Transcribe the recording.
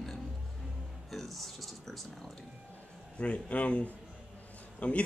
And his personality. Right.